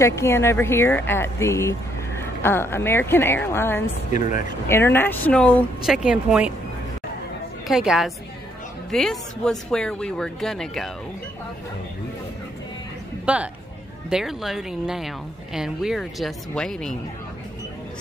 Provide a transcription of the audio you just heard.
Check in over here at the American Airlines International check-in point. Okay, guys, this was where we were gonna go, but they're loading now and we're just waiting.